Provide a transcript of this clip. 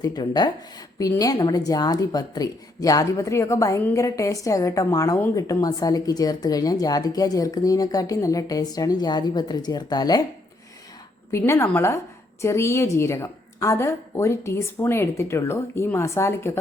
ചേർത്തിട്ടുണ്ട്. പിന്നെ നമ്മുടെ ജാതിപത്രിയൊക്കെ ഭയങ്കര ടേസ്റ്റാണ് കേട്ടോ. മണവും കിട്ടും മസാലയ്ക്ക് ചേർത്ത് കഴിഞ്ഞാൽ. ജാതിക്ക ചേർക്കുന്നതിനെക്കാട്ടി നല്ല ടേസ്റ്റാണ് ജാതിപത്രി ചേർത്താലേ. പിന്നെ നമ്മൾ ചെറിയ ജീരകം, അത് 1 ടീസ്പൂണേ എടുത്തിട്ടുള്ളൂ. ഈ മസാലയ്ക്കൊക്കെ.